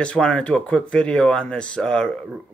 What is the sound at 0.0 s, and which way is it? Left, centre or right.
Speech, centre.